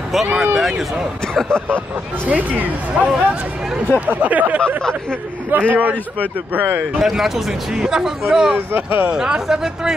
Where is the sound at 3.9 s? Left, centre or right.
Right.